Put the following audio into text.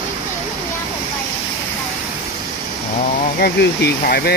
จริงๆพรุ่งนี้ผมไปไกล อ๋อ ก็คือขี่ขายไป